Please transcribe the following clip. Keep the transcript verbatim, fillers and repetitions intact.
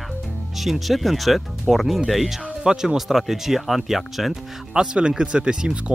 Și încet, încet, pornind de aici, facem o strategie anti-accent, astfel încât să te simți.